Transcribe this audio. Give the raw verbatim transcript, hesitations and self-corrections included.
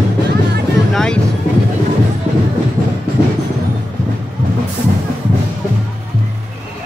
So nice.